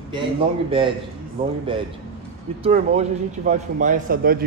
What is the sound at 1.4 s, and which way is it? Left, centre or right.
Speech, centre.